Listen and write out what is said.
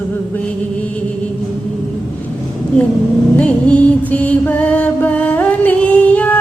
என்னை ஜீவபலியாய்.